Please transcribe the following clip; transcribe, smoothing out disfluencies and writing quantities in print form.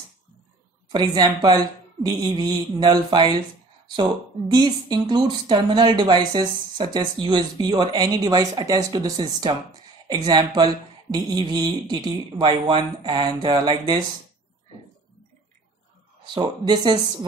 For example, DEV, null files. So this includes terminal devices such as USB or any device attached to the system. Example, DEV, TTY1 and like this. So this is